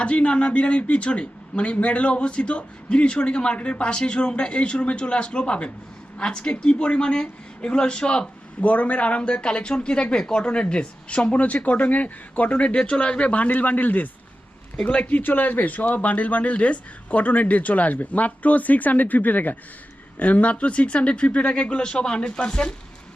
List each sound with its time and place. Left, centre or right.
0.0 s speech: left
8.6 s speech: left
15.2 s a man's voice: left
21.8 s speech: left